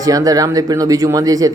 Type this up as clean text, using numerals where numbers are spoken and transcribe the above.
પછી અંદર રામદેવ પીરનું બીજું મંદિર છે.